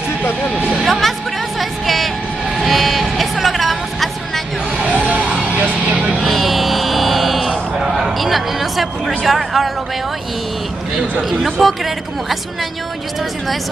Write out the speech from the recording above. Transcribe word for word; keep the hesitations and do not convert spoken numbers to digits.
Sí, también, o sea. Lo más curioso es que eh, eso lo grabamos hace un año. Y, y no, no sé, pero yo ahora, ahora lo veo y, y no puedo creer como hace un año yo estaba haciendo eso.